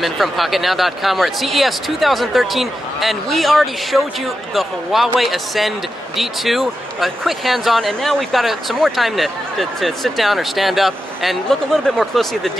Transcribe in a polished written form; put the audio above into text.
And from PocketNow.com, we're at CES 2013, and we already showed you the Huawei Ascend D2, a quick hands-on, and now we've got some more time to sit down or stand up and look a little bit more closely at the